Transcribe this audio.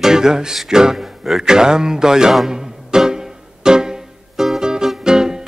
İgid əsgər möhkəm dayan.